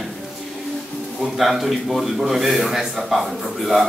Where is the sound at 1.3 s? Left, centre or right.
Centre.